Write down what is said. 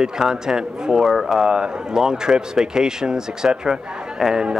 Content for long trips, vacations, etc. And